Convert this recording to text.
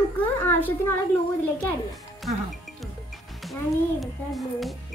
നമുക്ക് ആവശ്യത്തിനുള്ള ഗ്ലൂ ഇതിലേക്ക് ആഡ് ചെയ്യാം. ഞാൻ ഈ ഇവിടുത്തെ ഗ്ലൂ.